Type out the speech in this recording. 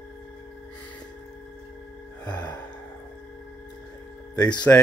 They say